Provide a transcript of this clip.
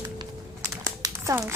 สอง